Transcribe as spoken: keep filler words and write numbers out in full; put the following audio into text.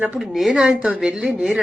నేను ఆయనతో వెళ్ళి నేను.